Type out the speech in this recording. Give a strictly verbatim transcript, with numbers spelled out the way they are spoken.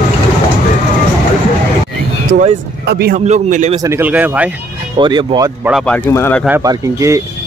तो भाई अभी हम लोग मेले में से निकल गए भाई, और ये बहुत बड़ा पार्किंग बना रखा है। पार्किंग के।